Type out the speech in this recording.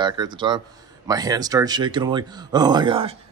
Hacker at the time. My hands started shaking. I'm like, oh my gosh.